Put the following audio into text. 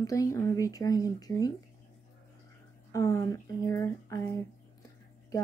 Something I'm gonna be trying a drink. Here I got.